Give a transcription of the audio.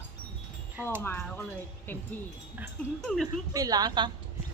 พ่อมาเราก็เลยเต็มที่ ปิดร้านค่ะ